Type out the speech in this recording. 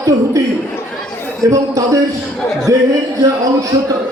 আত্মহুতি এবং তাদের দেহের যে অংশ।